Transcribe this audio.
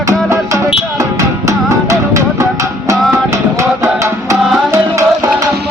కాల సర్కారకమ్మా నేను పోతానమ్మా, నేను పోతానమ్మా, నేను పోతానమ్మా.